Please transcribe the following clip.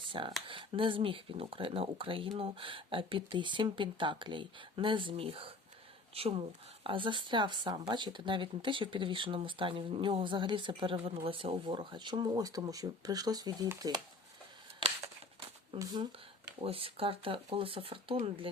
Не зміг він на Україну піти. Сім пентаклей. Не зміг. Чому? А застряв сам, бачите, навіть не те, що в підвішеному стані, в нього взагалі все перевернулося у ворога. Чому? Ось тому, що прийшлось відійти. Угу. Ось карта колеса фортуни для